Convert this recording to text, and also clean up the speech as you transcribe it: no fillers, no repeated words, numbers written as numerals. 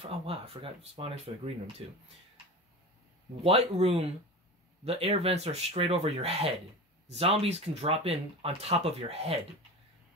Oh wow, I forgot spawners for the green room too. White room, the air vents are straight over your head. Zombies can drop in on top of your head.